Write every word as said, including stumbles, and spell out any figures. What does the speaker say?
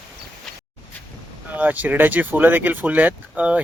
अ, शिरड्याची फुलं देखील फुलले आहेत. अ,